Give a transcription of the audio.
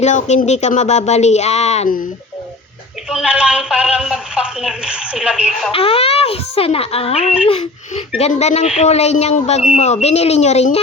Hindi ka mababalian. Ito na lang para mag-partner sila dito. Ay, sana all. Ganda ng kulay niyang bag mo. Binili niyo rin.